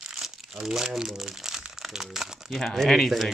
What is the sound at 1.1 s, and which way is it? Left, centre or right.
Speech, centre.